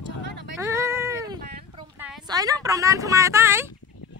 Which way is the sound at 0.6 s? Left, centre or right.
Centre.